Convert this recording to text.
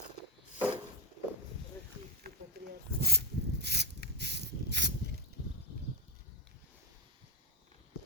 Російський патріархат.